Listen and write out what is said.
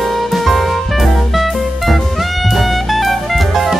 (no speech)